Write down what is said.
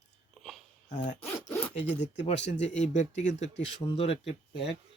এই যে দেখতে পাচ্ছেন যে এই ব্যাগটি কিন্তু একটি সুন্দর একটি ব্যাগ।